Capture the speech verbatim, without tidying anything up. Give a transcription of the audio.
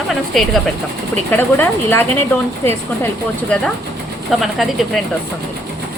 మనం స్ట్రైట్గా పెడతాం. ఇప్పుడు ఇక్కడ కూడా ఇలాగనే డోన్ చేసుకుంటూ వెళ్ళిపోవచ్చు కదా. సో మనకు అది డిఫరెంట్ వస్తుంది.